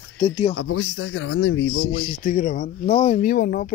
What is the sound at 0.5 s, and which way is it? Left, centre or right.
A man's voice, left.